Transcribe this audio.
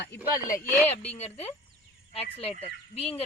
இப்போ அதில் ஏ அப்படிங்கிறது ஆக்சிலேட்டர், பிங்கிறது.